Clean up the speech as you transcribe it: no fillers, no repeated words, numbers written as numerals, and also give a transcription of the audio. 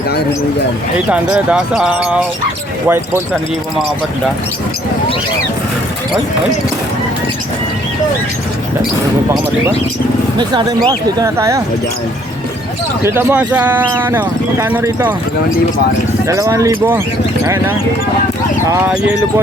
800 dyan. 800 ha, sa white ball, 1,000 mga kapatid ha. Ay, ay. Yan, pa ka matiba. Next natin boss, dito na tayo. O dyan. Dito boss, sa ano, magkano rito? 2,000 pare. 2,000. Ayan ha. Ah, yellow ball.